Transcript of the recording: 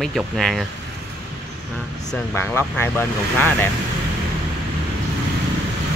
Mấy chục ngàn à. Đó, sơn bản lóc hai bên còn khá là đẹp.